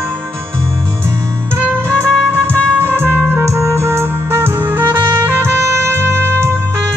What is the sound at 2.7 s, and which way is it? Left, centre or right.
Music, right.